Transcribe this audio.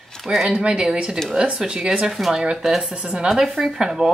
We're into my daily to-do list, which you guys are familiar with this. This is another free printable.